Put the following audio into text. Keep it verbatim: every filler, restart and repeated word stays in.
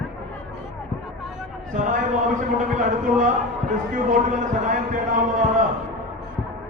സഹായം ആവശ്യമുണ്ടെങ്കിൽ അടുത്തുള്ള റെസ്ക്യൂ ബോട്ടുകളുടെ സഹായം തേടാവുന്നതാണ്.